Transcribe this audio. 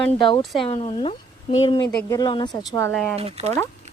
Doubts ఏమైనా ఉన్నా మీరు మీ దగ్గరలో ఉన్న సచివాలయానికి కూడా.